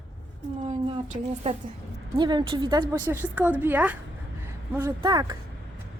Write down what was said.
No inaczej, niestety. Nie wiem, czy widać, bo się wszystko odbija. Może tak.